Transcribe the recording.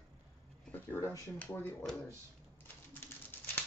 Rookie redemption for the Oilers.